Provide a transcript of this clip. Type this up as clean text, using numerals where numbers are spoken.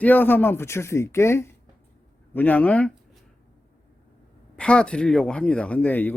띄어서만 붙일 수 있게 문양을 파 드리려고 합니다. 근데 이거